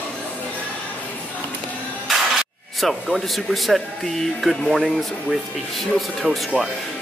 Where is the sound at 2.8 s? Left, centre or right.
Centre.